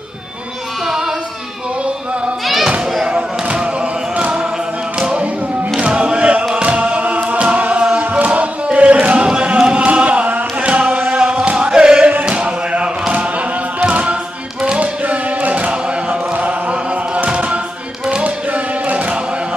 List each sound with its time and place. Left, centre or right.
0.8 s singing: centre
2.4 s thump: centre
3.1 s basketball bounce: right
4.2 s choir: right
5.8 s choir: right
6.4 s chant: right
11.5 s choir: right
12.3 s a sound: right
13.8 s a capella: right
14.8 s music: right
16.3 s chant: right
18.2 s music: right